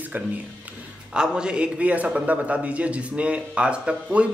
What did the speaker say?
करनी है। आप मुझे एक भी ऐसा बंदा बता दीजिए जिसने आज तक कोई।